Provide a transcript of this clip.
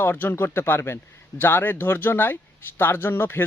অর্জন করতে পারবেন। যার এই ধৈর্য নাই তার জন্য।